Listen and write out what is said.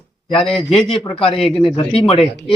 ત્યારે જે જે પ્રકારે એને ગતિ મળે.